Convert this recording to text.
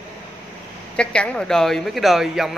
Chắc chắn rồi, đời mấy cái đời dòng.